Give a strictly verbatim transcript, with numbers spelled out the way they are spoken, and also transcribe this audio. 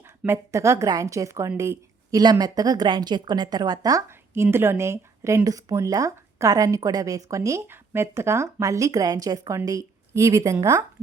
మెత్తగా గ్రైండ్ చేసుకోండి. ఇలా మెత్తగా గ్రైండ్ చేసుకున్న తర్వాత ఇందులోనే రెండు స్పూన్ల కారాన్ని కూడా వేసుకొని మెత్తగా మళ్ళీ గ్రైండ్ చేసుకోండి. ఈ విధంగా.